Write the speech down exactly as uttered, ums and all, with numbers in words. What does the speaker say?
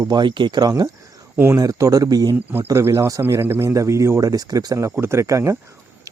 ரூபாய் கேட்குறாங்க. ஓனர் தொடர்பு எண் மற்றும் விலாசம் இரண்டுமே இந்த வீடியோவோட டிஸ்கிரிப்ஷனில் கொடுத்துருக்காங்க.